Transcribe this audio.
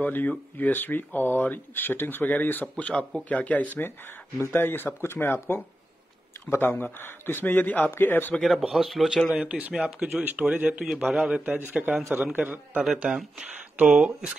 USB और settings वगैरह, ये सब कुछ आपको क्या क्या इसमें मिलता है, ये सब कुछ मैं आपको बताऊंगा। तो इसमें यदि आपके ऐप्स वगैरह बहुत स्लो चल रहे हैं तो इसमें आपके जो स्टोरेज है तो ये भरा रहता है, जिसके कारण से रन करता रहता है। तो इसके